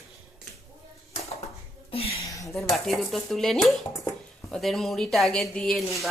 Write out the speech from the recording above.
ওদের বাটি দুটো তুলে নিই, ওদের মুড়িটা আগে দিয়ে নিই।